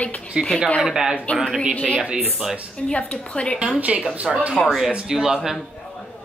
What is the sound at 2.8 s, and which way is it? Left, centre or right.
Speech, centre.